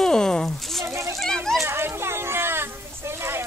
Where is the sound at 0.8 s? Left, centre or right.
Right.